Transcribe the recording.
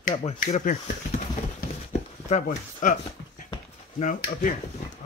Fat boy, get up here. Fat boy, up. No, up here.